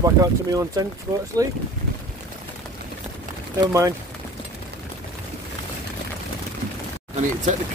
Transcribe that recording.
Back out to my own tent to go to sleep. Never mind. I need to take the